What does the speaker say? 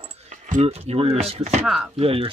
You were your top. Yeah, you're.